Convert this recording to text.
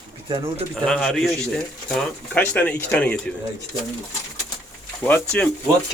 Bir tane orada, bir tane Aha, arıyor köşede. işte. Tamam. Kaç tane? İki tane getirdin. Ya iki tane getirdim. Fuat'cığım. Fuat.